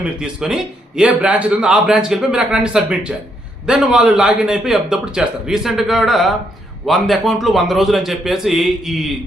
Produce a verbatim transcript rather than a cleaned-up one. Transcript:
మీరు తీసుకొని ఏ బ్రాంచ్ ఉందో ఆ బ్రాంచ్కి వెళ్ళిపోయి మీరు అక్కడ అన్ని సబ్మిట్ చేయాలి. Then వాళ్ళు లాగిన్ అయిపోయి అప్పుడప్పుడు చేస్తారు. రీసెంట్గా కూడా వంద అకౌంట్లు వంద రోజులు అని చెప్పేసి ఈ.